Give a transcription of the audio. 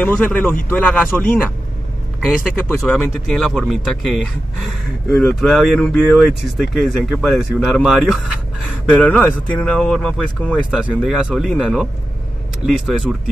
Tenemos el relojito de la gasolina. Este que pues obviamente tiene la formita que el otro día vi en un video de chiste que decían que parecía un armario, pero no, eso tiene una forma pues como de estación de gasolina, ¿no? Listo, de surtido.